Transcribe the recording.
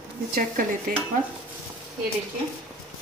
ये चेक कर लेते हैं एक बार। ये देखिए।